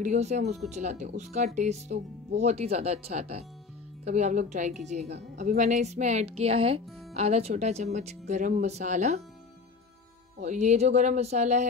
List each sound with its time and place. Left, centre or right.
0.0 s speech: right
10.4 s speech: right